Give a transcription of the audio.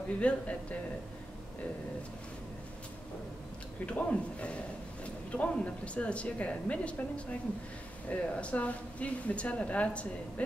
Vi ved, at hydronen er placeret cirka midt i spændingsrækken, og så de metaller, der er til